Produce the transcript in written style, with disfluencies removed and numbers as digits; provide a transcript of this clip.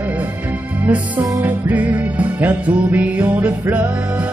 Ne sont plus qu'un tourbillon de fleurs.